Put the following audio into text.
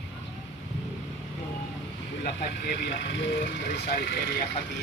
Bulacan area, ayun, Rizal area, Cavite.